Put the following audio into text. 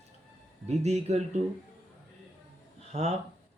BD equal to half.